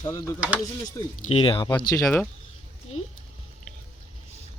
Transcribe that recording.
তাহলে দুটো ফেলেছিলিস তুই? কি রে, হাঁপাচ্ছিস এত?